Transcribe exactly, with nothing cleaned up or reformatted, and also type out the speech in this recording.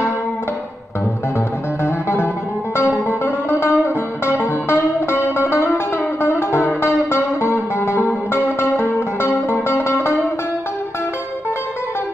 (no speech)